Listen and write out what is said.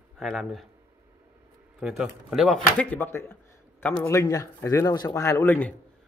25 này. Còn nếu bác không thích thì bác cắm vào link nha. Ở dưới nó sẽ có hai lỗ link này.